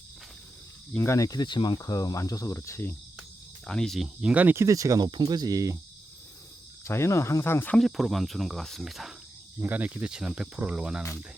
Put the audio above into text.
인간의 기대치만큼 안 줘서 그렇지. 아니지. 인간의 기대치가 높은 거지. 자연은 항상 30%만 주는 것 같습니다. 인간의 기대치는 100%를 원하는데.